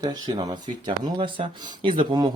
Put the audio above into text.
Шина у нас відтягнулася, і з допомогою